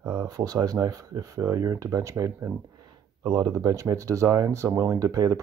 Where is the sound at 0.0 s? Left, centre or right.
Right.